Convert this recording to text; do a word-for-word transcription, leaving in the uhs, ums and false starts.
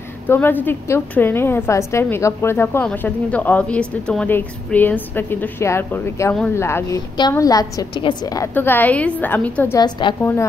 তোমরা যদি কেউ ট্রেনে first time makeup করে থাকো, আমার সাথে কিন্তু অবভিয়াসলি তোমাদের এক্সপিরিয়েন্সটা কিন্তু শেয়ার করবে, কেমন লাগে, কেমন লাগছে, ঠিক আছে? তো গাইজ, আমি তো জাস্ট এখন।